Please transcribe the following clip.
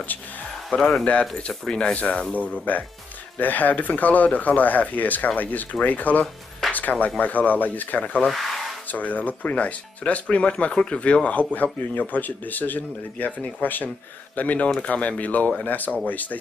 But other than that, it's a pretty nice little bag. They have different color. The color I have here is kind of like this gray color. It's kind of like my color. I like this kind of color. So they look pretty nice. So that's pretty much my quick review. I hope it helped you in your purchase decision. And if you have any question, let me know in the comment below. And as always, stay